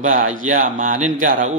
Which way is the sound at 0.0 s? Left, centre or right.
Right.